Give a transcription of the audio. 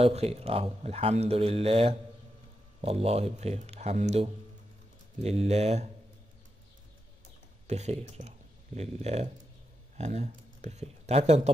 بخير اهو، الحمد لله والله بخير، الحمد لله بخير، لله أنا بخير. تعال كده.